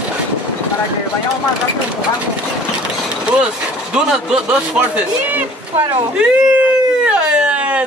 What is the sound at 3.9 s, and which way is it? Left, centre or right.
A man's voice, centre.